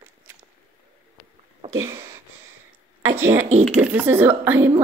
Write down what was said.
Okay. I can't eat this. I am.